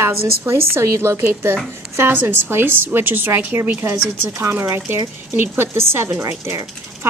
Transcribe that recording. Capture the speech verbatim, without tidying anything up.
Thousands place, so you'd locate the thousands place, which is right here because it's a comma right there, and you'd put the seven right there.